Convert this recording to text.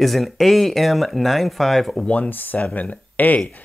is an AM9517A.